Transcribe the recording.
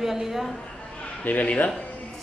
Vialidad. ¿De vialidad?